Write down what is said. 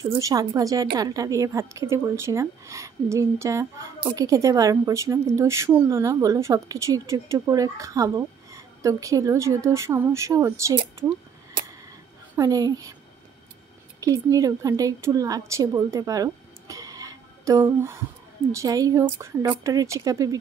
শুধু শাক ভাজা আর ডালটা দিয়ে ভাত খেতে বলছিলাম। ডিমটা ওকে খেতে বারণ করছিলাম, কিন্তু ও শুনলো না, বললো সব কিছু একটু একটু করে খাবো। তো খেলো। যেহেতু সমস্যা হচ্ছে একটু, মানে কিডনির ওখানটা একটু লাগছে বলতে পারো। তো যাই হোক, ডক্টরের চেক আপে।